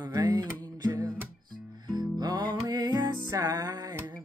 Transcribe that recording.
Angels, lonely as I am.